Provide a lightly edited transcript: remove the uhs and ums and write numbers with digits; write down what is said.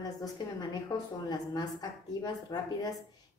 Las dos que me manejo son las más activas, rápidas.